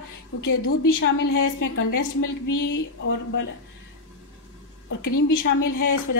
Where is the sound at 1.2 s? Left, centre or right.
Left.